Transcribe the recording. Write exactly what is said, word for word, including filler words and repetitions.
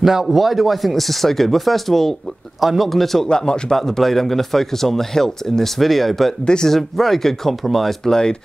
Now, why do I think this is so good? Well, first of all, I'm not gonna talk that much about the blade. I'm gonna focus on the hilt in this video, but this is a very good compromise blade.